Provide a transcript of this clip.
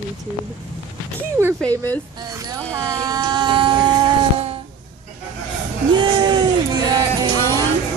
YouTube. We're famous. Aloha! Yay! We are in.